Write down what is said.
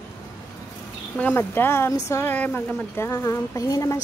Mga madam, sir, mga madam, pahingi naman.